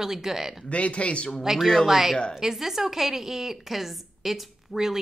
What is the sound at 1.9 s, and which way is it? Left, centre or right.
A woman's voice, centre.